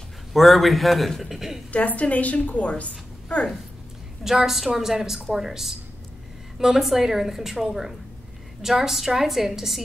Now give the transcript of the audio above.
Where are we headed? Destination course, Earth. Jar storms out of his quarters. Moments later in the control room, Jar strides in to see